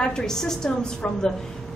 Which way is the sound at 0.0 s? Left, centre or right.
Centre.